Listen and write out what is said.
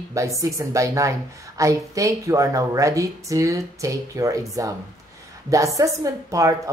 By 6 and by 9, I think you are now ready to take your exam. The assessment part